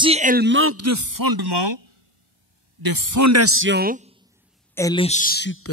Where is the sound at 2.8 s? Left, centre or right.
Right.